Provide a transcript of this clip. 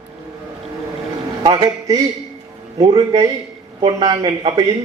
அகத்தி, முருங்கை, பொன்னாங்கண்ணி. அப்ப இந்த